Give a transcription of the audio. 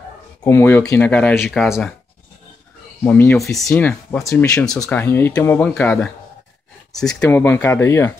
como eu aqui na garagem de casa, uma mini oficina, gosta de mexer nos seus carrinhos aí, tem uma bancada. Vocês que tem uma bancada aí, ó.